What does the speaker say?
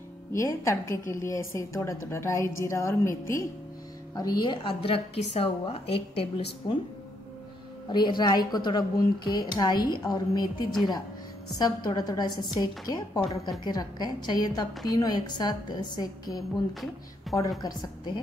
ये तड़के के लिए ऐसे ही थोड़ा थोड़ा राई, जीरा और मेथी। और ये अदरक किसा हुआ 1 टेबल स्पून। और ये राई को थोड़ा भून के, राई और मेथी जीरा सब थोड़ा थोड़ा ऐसे सेक के पाउडर करके रखा है। चाहिए तो आप तीनों एक साथ सेक के भून के पाउडर कर सकते हैं।